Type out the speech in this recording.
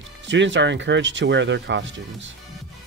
Students are encouraged to wear their costumes.